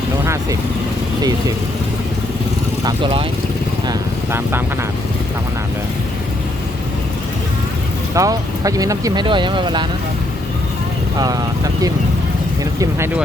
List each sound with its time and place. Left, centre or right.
2.8 s speech: right
3.8 s vehicle: centre
8.1 s speech: centre
12.8 s speech: centre